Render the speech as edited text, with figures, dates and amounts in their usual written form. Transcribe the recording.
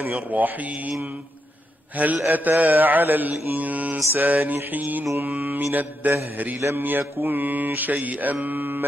الرحيم. هل أتى على الإنسان حين من الدهر لم يكن شيئا.